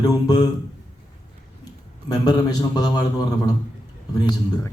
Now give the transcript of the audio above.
ഇതിനു മുമ്പ് member Rameshan 9-ാം ward എന്ന് പറഞ്ഞ പടം അഭിനയിച്ചിട്ടുണ്ട്.